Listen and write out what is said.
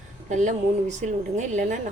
நல்லா 3 விசில் விடுங்க. இல்லைன்னா.